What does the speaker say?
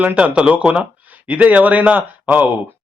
అంటే అంత లోకోనా? ఇదే ఎవరైనా